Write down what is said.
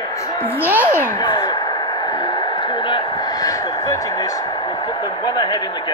Yeah. Corner, converting this will put them well ahead in the game.